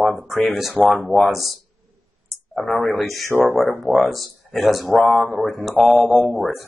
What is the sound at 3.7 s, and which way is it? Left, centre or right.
Speech, left.